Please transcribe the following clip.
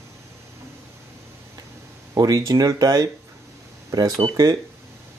Original type, press OK.